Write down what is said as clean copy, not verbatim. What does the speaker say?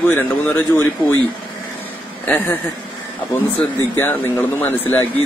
പോയി, 2-3 പേരെ ജോലി പോയി. അപ്പൊ ഒന്ന് ശ്രദ്ധിക്കുക, നിങ്ങളൊന്ന് മനസ്സിലാക്കി.